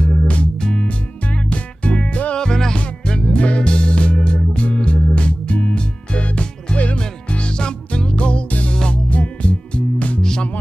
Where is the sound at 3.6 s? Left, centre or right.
Left.